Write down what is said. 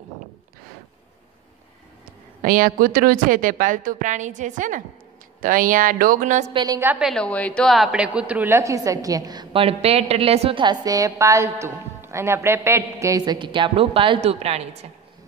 અહીંયા કૂતરું છે તે પાલતુ પ્રાણી જે છે ને, તો અહીંયા ડોગનો સ્પેલિંગ આપેલો હોય તો આપણે કૂતરું લખી શકીએ, પણ પેટ એટલે શું થશે? પાલતુ. અને આપણે પેટ કહી શકીએ કે આપણું પાલતુ પ્રાણી છે.